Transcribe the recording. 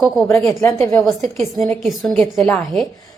खोबरं घेतलं आणि ते व्यवस्थित किसणीने किसून घेतलेलं आहे.